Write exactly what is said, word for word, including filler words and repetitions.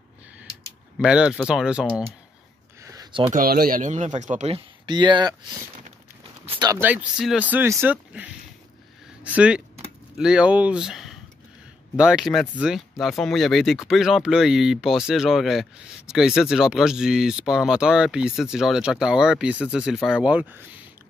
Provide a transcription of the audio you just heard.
Mais là, de toute façon, là, son, son Corolla, il allume, là, fait que c'est pas pire. Puis, euh, petit update aussi, là, ça ici, c'est les hoses d'air climatisé. Dans le fond, moi, il avait été coupé, genre, puis là, il passait, genre, euh, en tout cas, ici, c'est genre proche du support moteur, puis ici, c'est genre le shock tower, puis ici, ça, c'est le firewall.